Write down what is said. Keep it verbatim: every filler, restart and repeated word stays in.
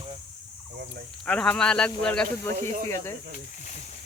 আর হামা আলা গুয়ার গাছত বসিয়েছি।